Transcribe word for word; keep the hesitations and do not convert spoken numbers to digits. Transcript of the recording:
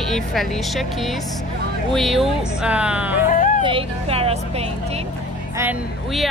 If Alicia Keys will uh, take Clara's painting, and we.